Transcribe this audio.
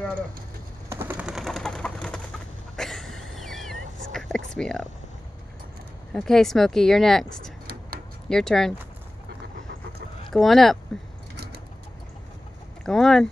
This cracks me up. Okay, Smokey, you're next. Your turn. Go on up. Go on.